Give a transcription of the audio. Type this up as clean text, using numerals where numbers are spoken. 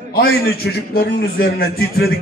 Aynı çocukların üzerine titredik.